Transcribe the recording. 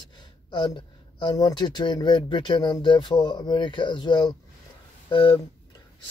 and wanted to invade Britain and therefore America as well.